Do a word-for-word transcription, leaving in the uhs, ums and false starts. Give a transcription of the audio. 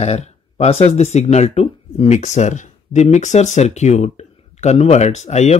Passes the signal to mixer. The mixer circuit converts I F.